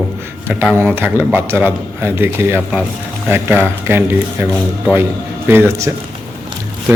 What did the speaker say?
টাঙানো থাকলে বাচ্চারা দেখে আপনার একটা ক্যান্ডি এবং টয় পেয়ে যাচ্ছে। তো।